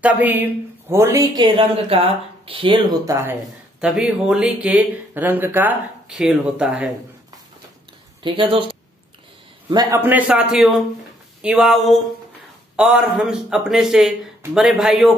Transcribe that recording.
तभी होली के रंग का खेल होता है, तभी होली के रंग का खेल होता है। ठीक है दोस्तों, मैं अपने साथियों, युवाओं और हम अपने से बड़े भाइयों।